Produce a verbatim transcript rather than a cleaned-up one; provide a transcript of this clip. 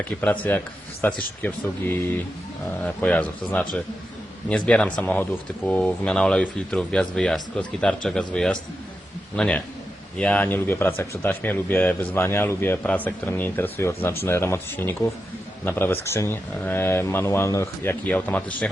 Takiej pracy jak w stacji szybkiej obsługi e, pojazdów, to znaczy nie zbieram samochodów typu wymiana oleju, filtrów, wjazd, wyjazd, klocki, tarcze, wjazd, wyjazd. No nie. Ja nie lubię pracy jak przy taśmie, lubię wyzwania, lubię pracę, które mnie interesują, to znaczy remont silników, naprawę skrzyń e, manualnych, jak i automatycznych.